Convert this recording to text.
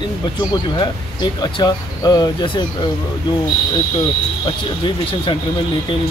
इन बच्चों को जो है एक अच्छा जैसे जो एक अच्छे रिहेबिलिटेशन सेंटर में लेके।